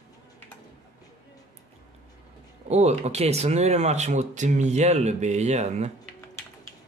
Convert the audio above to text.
Oh, okej, så nu är det match mot Mjällby igen.